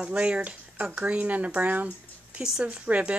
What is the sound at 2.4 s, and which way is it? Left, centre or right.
Speech, centre.